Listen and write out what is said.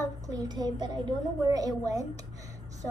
Clear tape, but I don't know where it went. So.